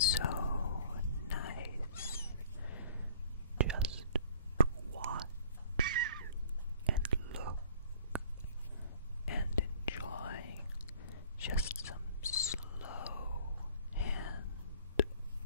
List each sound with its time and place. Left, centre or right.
0.0 s whispering: left
3.5 s whispering: right
5.8 s honk: right
6.9 s whispering: right
8.8 s whispering: left
13.9 s a sound: left